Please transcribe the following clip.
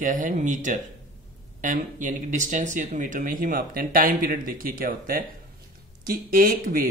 क्या है, metre, M यानी कि डिस्टेंस, ये तो मीटर में ही मापते हैं। टाइम पीरियड देखिए क्या होता है कि एक वेव।